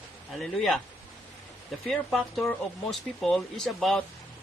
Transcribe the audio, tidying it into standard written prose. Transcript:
Hallelujah. The fear factor of most people is about